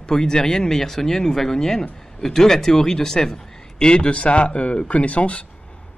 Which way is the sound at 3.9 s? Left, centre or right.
Left.